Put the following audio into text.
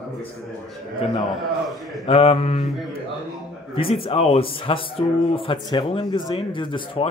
Genau. Wie sieht's aus? Hast du Verzerrungen gesehen, diese Distortion?